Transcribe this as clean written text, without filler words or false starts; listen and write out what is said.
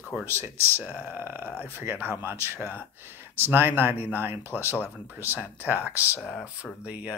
Of course, it's I forget how much. It's $9.99 plus 11% tax for the